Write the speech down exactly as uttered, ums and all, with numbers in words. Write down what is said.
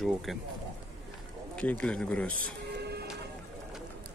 Жок экен. Кийинкилерди көрөбүз.